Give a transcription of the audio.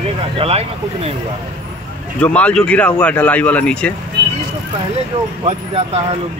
ढलाई में कुछ नहीं हुआ। जो माल जो गिरा हुआ है ढलाई वाला नीचे, ये तो पहले जो बच जाता है लोग।